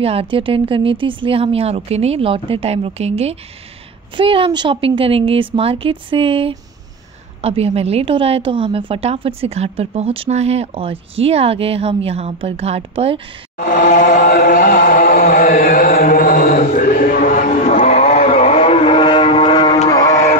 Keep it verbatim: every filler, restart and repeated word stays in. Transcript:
आरती attend करनी थी, इसलिए हम यहाँ रुके नहीं, लौटते टाइम रुकेंगे, फिर हम शॉपिंग करेंगे इस मार्केट से। अभी हमें लेट हो रहा है तो हमें फटाफट से घाट पर पहुंचना है। और ये आ गए हम यहाँ पर घाट पर।